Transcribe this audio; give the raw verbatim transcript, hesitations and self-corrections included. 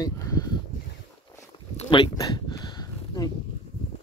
Wait.